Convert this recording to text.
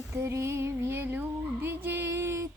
Вітрів є любі діти.